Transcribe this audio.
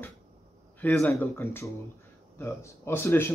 Phase angle control, the oscillation.